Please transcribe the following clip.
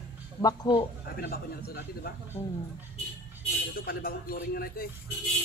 Bakho. Ah, pinabako niya na ito dati, di ba? Hmm. Ito, panibagong flooring niya na ito eh.